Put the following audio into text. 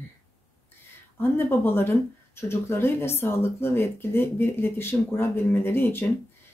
Anne babaların çocuklarıyla sağlıklı ve etkili bir iletişim kurabilmeleri için.